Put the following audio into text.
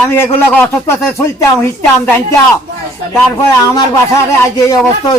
আমি এগুলো অসৎ পথে চলতাম, হিটতাম, জানতাম। তারপরে আমার বাসার আজ এই অবস্থা।